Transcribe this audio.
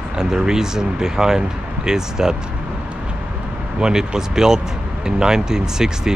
And the reason behind is that when it was built in 1960